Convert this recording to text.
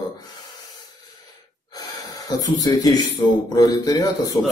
Отсутствие отечества у пролетариата, собственно.